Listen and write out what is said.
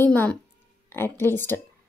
Minimum at least.